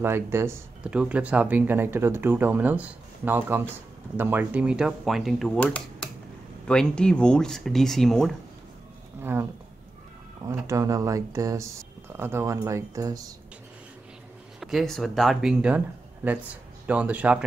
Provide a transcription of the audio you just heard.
Like this. The two clips have been connected to the two terminals. Now comes the multimeter pointing towards 20 volts DC mode, and one terminal like this, the other one like this. Okay, so with that being done, let's turn the shaft.